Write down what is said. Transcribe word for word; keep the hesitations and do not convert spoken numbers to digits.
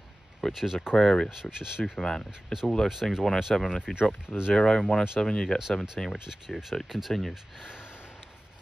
which is Aquarius, which is Superman. It's, it's all those things, one oh seven, and if you drop the zero in one oh seven, you get seventeen, which is Q. So it continues.